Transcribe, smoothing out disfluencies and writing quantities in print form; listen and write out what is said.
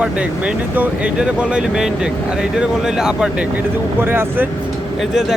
Day মেইনে তো এইটারে বলা হইলে মেইন ডেক, আর এইটারে বলা হইলে আপার ডেক। এটা যে উপরে আছে, এই যে।